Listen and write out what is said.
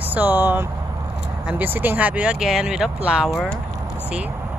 So, I'm visiting hubby again with a flower. See?